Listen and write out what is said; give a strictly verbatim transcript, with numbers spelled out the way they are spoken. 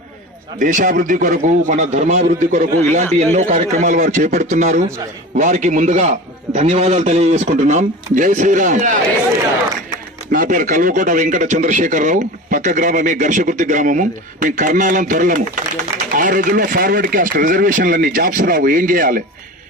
దేశాభివృద్ధి కొరకు, మన ధర్మాభివృద్ధి కొరకు ఇలాంటి ఎన్నో కార్యక్రమాలు వారు చేపడుతున్నారు. వారికి ముందుగా ధన్యవాదాలు తెలియజేసుకుంటున్నాం. జై శ్రీరామ్. నా పేరు కల్వకోట వెంకట చంద్రశేఖరరావు. పక్క గ్రామమే గర్షకుర్తి గ్రామము. మేము కర్ణాలం దొరలము. ఆ రోజుల్లో ఫార్వర్డ్ క్యాస్ట్ రిజర్వేషన్లన్నీ, జాబ్స్ రావు, ఏం చేయాలి?